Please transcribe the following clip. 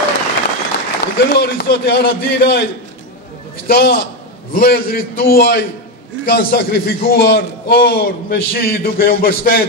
I nderuari zoti Haradinaj, këta vëllezërit tuaj kanë sakrifikuar orë me shi duke ju mbështetur.